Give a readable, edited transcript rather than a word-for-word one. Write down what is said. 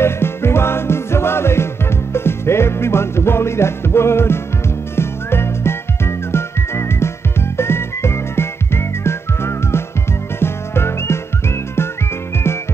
Everyone's a Wally. Everyone's a Wally, that's the word.